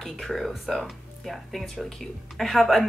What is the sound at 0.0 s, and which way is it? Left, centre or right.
A woman's voice, centre.